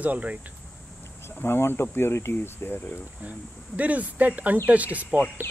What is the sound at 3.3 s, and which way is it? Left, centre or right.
Speech, right.